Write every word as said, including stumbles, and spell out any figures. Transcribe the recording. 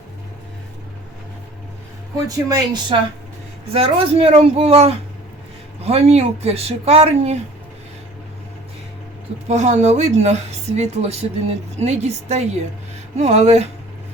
Хоч і менша за розміром була, гомілки шикарні. Тут погано видно, світло сюди не, не дістає. Ну, але.